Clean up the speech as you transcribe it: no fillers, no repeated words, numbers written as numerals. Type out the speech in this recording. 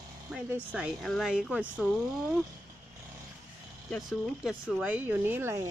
ไม่ได้ใส่อะไรก็สูง จะสูงจะสวยอยู่นี่แหละ